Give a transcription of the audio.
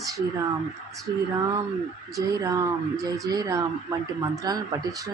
శ్రీరామ్, శ్రీరామ్ జై రామ్, జై జై రామ్ వంటి మంత్రాలను పఠించడం.